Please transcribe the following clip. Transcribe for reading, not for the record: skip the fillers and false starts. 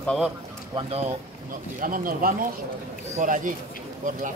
Por favor, cuando digamos nos vamos por allí, por la